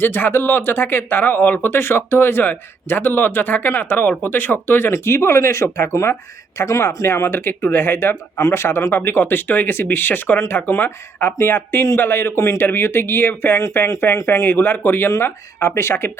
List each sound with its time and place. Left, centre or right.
0.0 s speech: left
8.4 s speech: left
8.6 s speech: left
12.4 s speech: left
12.6 s speech: left
15.1 s speech: left